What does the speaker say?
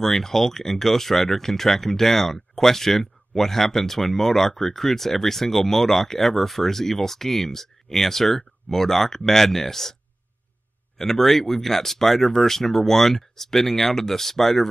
Wolverine, Hulk, and Ghost Rider can track him down. Question: what happens when MODOK recruits every single MODOK ever for his evil schemes? Answer: MODOK Madness. At number 8, we've got Spider-Verse number 1, spinning out of the Spider-Verse.